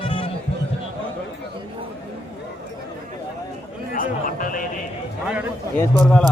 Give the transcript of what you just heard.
ఏ score కావాలా?